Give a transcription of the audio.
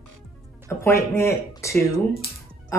Appointment 2.